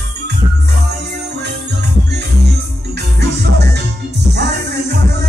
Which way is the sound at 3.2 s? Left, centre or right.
Right.